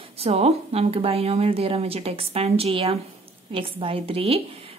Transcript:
So നമുക്ക് binomial theorem വെച്ചിട്ട് expand ചെയ്യാം. X by 3.